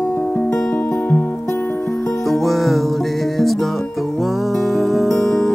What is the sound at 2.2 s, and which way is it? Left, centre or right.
Music, centre.